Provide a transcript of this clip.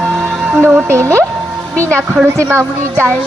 Note এলে বিনা খরচে মামুনির ডাল।